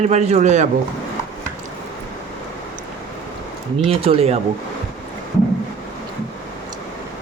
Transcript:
বাড়ি চলে যাব, নিয়ে চলে যাব।